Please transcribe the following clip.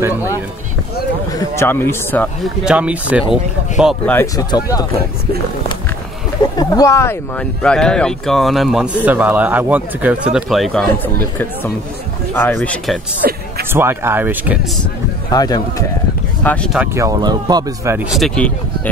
Ben Leiden. Jammy Civil. Bob likes it up the pub. Why, man? Right, carry on. Garner Mozzarella. I want to go to the playground to look at some Irish kids. Swag Irish kids. I don't care. Hashtag YOLO. Bob is very sticky.